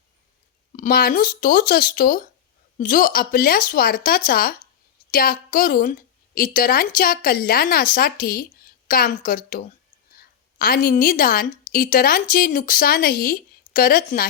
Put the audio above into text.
माणूस तोच असतो जो आपल्या स्वार्थाचा त्याग करून इतरांच्या कल्याणासाठी काम करतो आणि निदान इतरांचे नुकसानही करत नाही.